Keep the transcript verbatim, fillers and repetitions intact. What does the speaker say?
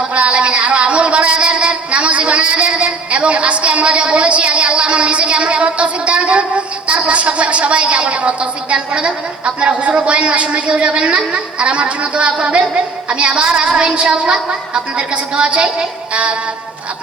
রব্বুল আলামিন আরো আমল বাড়ায় দেন, নামাজি বানায় দেন। এবং আজকে আমরা যা বলেছি, আগে আল্লাহ আমার নিজেকে আমল করার তৌফিক দান করুন, তারপর সবাই সবাইকে আমল করার তৌফিক দান করে দেন। আপনারা হুজুর বয়ান না শুনে কেউ যাবেন না, আর আমার জন্য দোয়া করবেন। আমি আবার আসবো ইনশাআল্লাহ। আপনাদের কাছে দোয়া চাই। আহ,